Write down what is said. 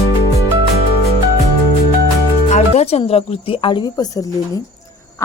अर्धा चंद्राकृती आडवी पसरलेली.